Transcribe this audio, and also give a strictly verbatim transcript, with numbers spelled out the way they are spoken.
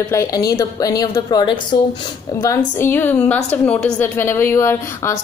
Apply any the any of the products. So once you must have noticed that whenever you are asked